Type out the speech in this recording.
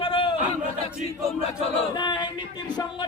আমরা যাচ্ছি, তোমরা চলো। ন্যায় নীতির সংগঠন।